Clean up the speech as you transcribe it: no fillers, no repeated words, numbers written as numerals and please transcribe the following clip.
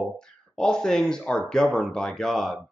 All things are governed by God.